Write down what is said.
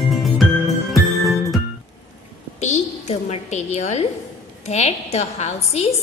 Tick the material that the house is.